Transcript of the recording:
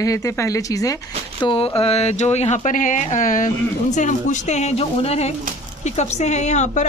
रहे थे पहले चीज़ें। तो जो यहाँ पर है उनसे हम पूछते हैं, जो ओनर है, कि कब से है यहाँ पर।